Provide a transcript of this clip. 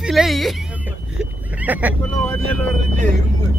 Filei.